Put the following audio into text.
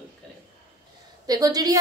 کریو۔ دیکھو، جیہڑی